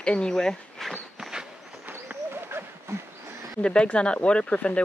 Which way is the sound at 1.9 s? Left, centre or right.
Right.